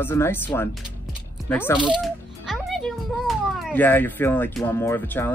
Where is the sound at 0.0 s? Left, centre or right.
Centre.